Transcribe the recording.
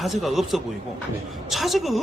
자세가 없어 보이고 자세가.